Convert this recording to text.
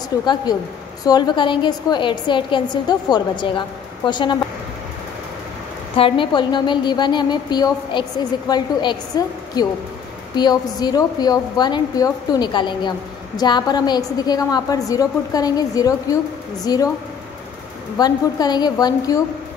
2 का cube. Solve करेंगे इसको, 8 से 8 कैंसिल तो 4 बचेगा। Question number third में पॉलिनोमियल गिवन है हमें p of x is equal to x cube, p of 0, p of 1 and p of 2 निकालेंगे हम। जहाँ पर हमें एक्स दिखेगा वहाँ पर 0 पुट करेंगे, 0 cube 0, 1 put करेंगे 1 क्यूब।